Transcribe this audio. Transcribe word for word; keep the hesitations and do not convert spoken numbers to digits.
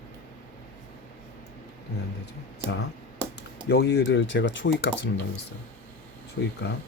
왜 안 되죠? 자, 여기를 제가 초기 값으로 넣었어요. 초기 값.